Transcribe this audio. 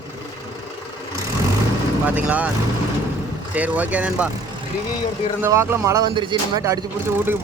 பார்த்தீங்களா? சரி ஓகே நண்பா, ரிவ்யூ எடுத்துக்கிட்டு இருந்த வாக்கில் மழை வந்துருச்சு. இனிமேட்டு அடிச்சு பிடிச்சி வீட்டுக்கு.